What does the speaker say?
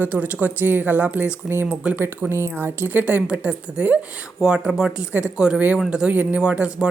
తుడుచుకొచ్చి కల్లాపులు వేసుకుని ముగ్గులు పెట్టుకుని వాటికే టైం పెట్టేస్తుంది. వాటర్ బాటిల్స్కి అయితే కొరువే ఉండదు. ఎన్ని వాటర్.